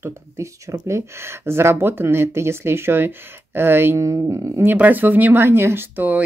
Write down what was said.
Что там, 1000 рублей заработанные. Это если еще не брать во внимание, что